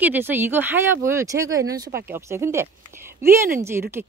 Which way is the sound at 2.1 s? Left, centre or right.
Centre.